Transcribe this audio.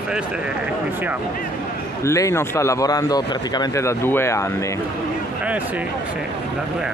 Feste e qui siamo. Lei non sta lavorando praticamente da 2 anni. Eh sì, da 2 anni.